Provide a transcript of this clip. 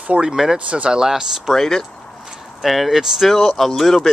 40 minutes since I last sprayed it, and it's still a little bit